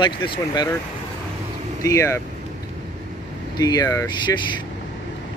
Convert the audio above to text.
Liked this one better. The shish.